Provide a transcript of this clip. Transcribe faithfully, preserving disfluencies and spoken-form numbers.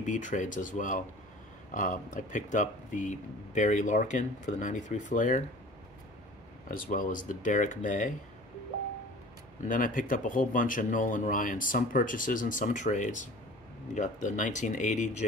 B trades as well. Uh, I picked up the Barry Larkin for the ninety-three Fleer, as well as the Derrick May. And then I picked up a whole bunch of Nolan Ryan, some purchases and some trades. You got the nineteen eighty J.